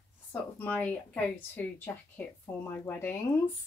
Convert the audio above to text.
Sort of my go-to jacket for my weddings.